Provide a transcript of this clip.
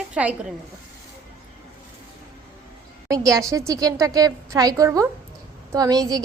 Fry করে নেব। আমি গ্যাসে চিকেনটাকে ফ্রাই করব। তো আমি এই যে।